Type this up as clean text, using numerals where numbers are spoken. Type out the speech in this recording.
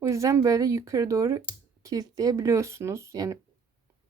O yüzden böyle yukarı doğru kilitleyebiliyorsunuz. Yani.